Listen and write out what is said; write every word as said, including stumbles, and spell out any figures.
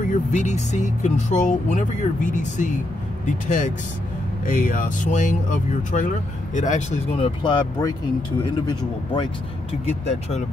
Your V D C control, whenever your V D C detects a uh, swing of your trailer, it actually is gonna apply braking to individual brakes to get that trailer.